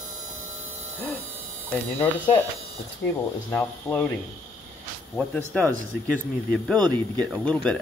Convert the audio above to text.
And you notice that the table is now floating. What this does is it gives me the ability to get a little bit